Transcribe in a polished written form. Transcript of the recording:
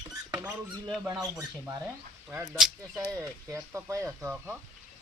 તમારું બિલ હવે બનાવવું પડશે મારે. હા, ડૉક્ટર સાહેબ, ચેક તો પડ્યો તો હો.